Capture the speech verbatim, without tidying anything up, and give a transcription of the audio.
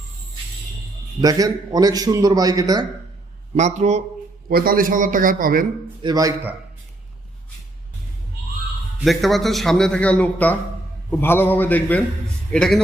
দেখেন, অনেক সুন্দর বাইক এটা। মাত্র পঁয়তাল্লিশ হাজার টাকায় পাবেন এই বাইকটা। দেখতে পাচ্ছেন সামনে থেকে লুকটা, খুব ভালোভাবে দেখবেন। এটা কিন্তু।